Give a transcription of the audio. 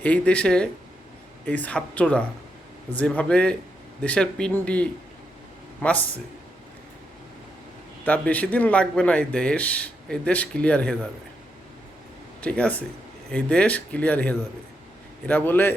এই দেশে এই ছাত্ররা যেভাবে দেশের পিন্ডি মারছে, তা বেশি দিন লাগবে না, এই দেশ ক্লিয়ার হয়ে যাবে। ঠিক আছে, এই দেশ ক্লিয়ার হয়ে যাবে। এরা বলে।